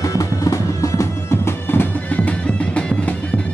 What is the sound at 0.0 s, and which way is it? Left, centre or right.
Music, left.